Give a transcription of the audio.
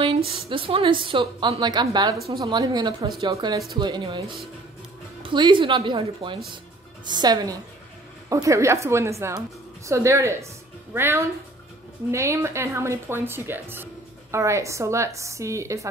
This one is so, I'm bad at this one, so I'm not even gonna press Joker, and it's too late anyways. Please do not be 100 points. 70. Okay, we have to win this now. So there it is. Round, name, and how many points you get. Alright, so let's see if I'm